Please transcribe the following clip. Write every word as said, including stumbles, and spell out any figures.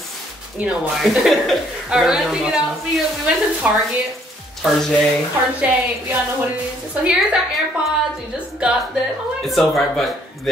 You know why. Alright, we're gonna take it out. We, we went to Target. Target. Target. We all know what it is. So here's our AirPods. We just got them. Oh my It's so bright, but.